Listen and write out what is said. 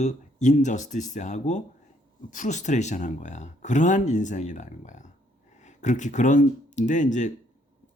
Injustice하고 frustration 한 거야. 그러한 인생이라는 거야. 그렇게 그런데 이제.